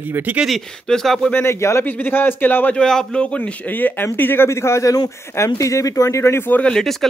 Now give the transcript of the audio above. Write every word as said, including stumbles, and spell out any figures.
हुई है, ठीक है जी। तो इसका आपको मैंने ग्यारह पीस भी दिखाया। इसके अलावा जो है आप लोगों को ये M T J का भी दिखाया चलूँ, M T J भी twenty twenty four का लेटेस्ट।